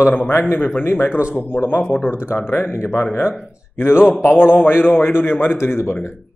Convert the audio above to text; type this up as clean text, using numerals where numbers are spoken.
அதை நம்ம மேக்னிஃபை பண்ணி மைக்ரோஸ்கோப் மூலமாக ஃபோட்டோ எடுத்து காட்டுறேன், நீங்கள் பாருங்கள். இது ஏதோ பவளம் வைரம் வைடூரியம் மாதிரி தெரியுது பாருங்கள்.